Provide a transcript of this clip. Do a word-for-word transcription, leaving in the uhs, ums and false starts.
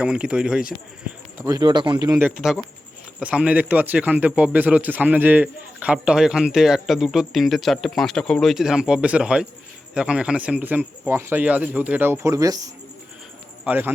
কেমন কী তৈরি হয়েছে। তারপর ভিডিওটা কন্টিনিউ দেখতে থাকো। তো সামনে দেখতে পাচ্ছি এখান থেকে পপ বেসের হচ্ছে সামনে যে খাপটা হয়, এখান থেকে একটা, দুটো, তিনটে, চারটে, পাঁচটা খোপ রয়েছে, যেরকম পপ বেসের হয় সেরকম এখানে same to same পাঁচটা ইয়ে আছে, যেহেতু এটাও ফোর বেস। আর এখান।